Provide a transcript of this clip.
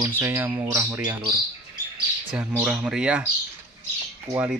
Bonsainya murah meriah lur. Jangan murah meriah. Kualitas.